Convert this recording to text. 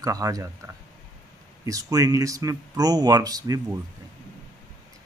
कहा जाता है। इसको इंग्लिश में प्रोवर्ब्स भी बोलते हैं।